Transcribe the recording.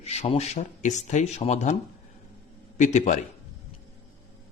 সমস্যার স্থায়ী সমাধান পেতে পারি।